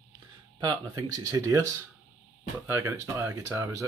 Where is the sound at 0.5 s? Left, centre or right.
Centre.